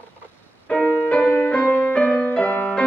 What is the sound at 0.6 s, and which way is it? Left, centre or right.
Music, left.